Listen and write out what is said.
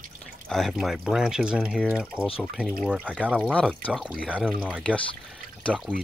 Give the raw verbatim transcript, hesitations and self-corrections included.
I have my branches in here, also pennywort. I got a lot of duckweed. I don't know, I guess duckweed